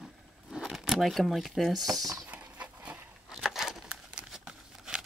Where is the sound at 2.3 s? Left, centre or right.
Right.